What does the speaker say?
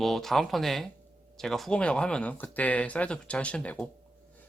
뭐 다음 턴에 제가 후공이라고 하면은 그때 사이드 교체하시면 되고.